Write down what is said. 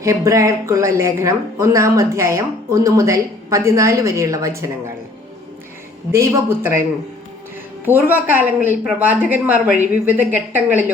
ഹെബ്രായർക്കുള്ള ലേഖനം 1-ാം അധ്യായം 1 മുതൽ 14 വരെയുള്ള വചനങ്ങൾ. ദൈവപുത്രൻ. പൂർവ്വകാലങ്ങളിൽ പ്രവാചകന്മാർ വഴി വിവിധ ഘട്ടങ്ങളിലും.